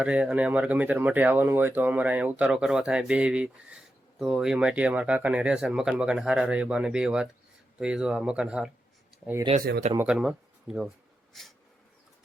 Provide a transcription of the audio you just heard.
રહે અને અમારે ગમે ત્યારે મઠે આવવાનું હોય તો અમારે અહીંયા ઉતારો કરવા થાય બેહવી, તો એ માટે અમારા કાકાને રહેશે અને મકાન બકાન હારા રહે બાને બે વાત. તો એ જો આ મકાન હાર એ રહેશે અત્યારે મકાનમાં જો.